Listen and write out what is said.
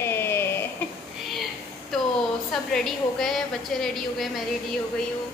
तो सब रेडी हो गए हैं, बच्चे रेडी हो गए, मैं रेडी हो गई हूँ।